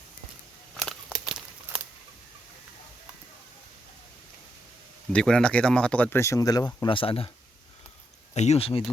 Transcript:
Hindi ko na nakita mga katukad friends yung dalawa kung nasaan na. Ayun sa may